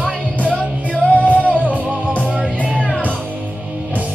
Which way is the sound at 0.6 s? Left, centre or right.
Left.